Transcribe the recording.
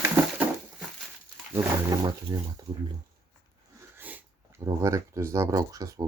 Dobra, nie ma to nie ma, trudno. Rowerek ktoś zabrał, krzesło.